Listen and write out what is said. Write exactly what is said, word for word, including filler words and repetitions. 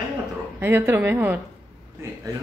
Hay otro. Hay otro mejor. Sí, hay.